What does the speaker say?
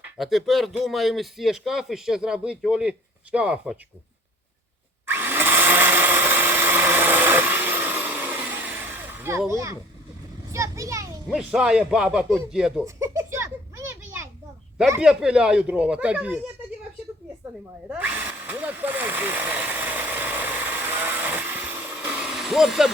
А тепер думаємо з цієї шкафи ще зробити Олі шкафочку. Його видно? Все, пиляй мені. Мішає баба тут діду. Все, мені пиляй, добре. Тобі пиляю дрова, тобі. Так, а мені тоді взагалі тут місця немає, да? Ну так подожди. Хлопцям.